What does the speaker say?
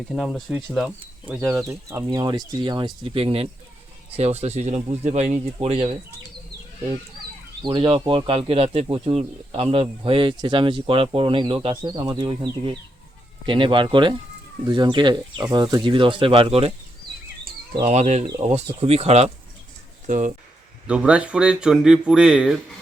এখানে আমরা শুয়েছিলাম ওই জায়গাতে, আমি, আমার স্ত্রী প্রেগনেন্ট, সেই অবস্থায় শুয়েছিলাম, বুঝতে পারিনি যে পড়ে যাবে। তো পড়ে যাওয়ার পর কালকে রাতে প্রচুর আমরা ভয়ে চেঁচামেচি করার পর অনেক লোক আসে আমাদের ওইখান থেকে টেনে বার করে দুজনকে আপাতত জীবিত অবস্থায় বার করে। তো আমাদের অবস্থা খুবই খারাপ। তো দুবরাজপুরের চণ্ডীপুরে।